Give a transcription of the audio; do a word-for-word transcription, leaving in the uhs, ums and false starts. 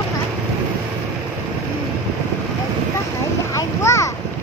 Có thể hay quá.